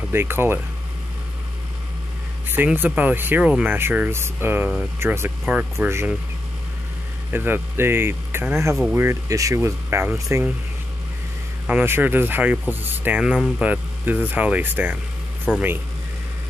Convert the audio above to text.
They call it. Things about Hero Mashers Jurassic Park version is that they kind of have a weird issue with balancing. I'm not sure this is how you're supposed to stand them, but this is how they stand for me.